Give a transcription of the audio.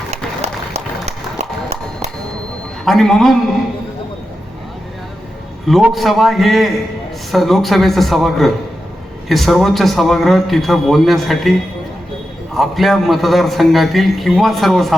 आणि म्हणून लोकसभा हे लोकसभेचं सभागृह हे सर्वोच्च सभागृह, तिथं बोलण्यासाठी आपल्या मतदारसंघातील किंवा सर्वसामान्य.